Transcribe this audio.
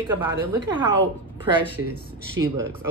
Think about it. Look at how precious she looks.